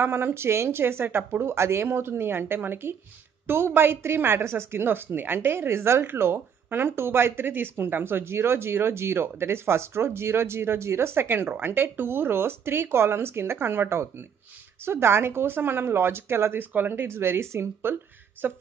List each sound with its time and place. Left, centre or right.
0.0 s a woman's voice: right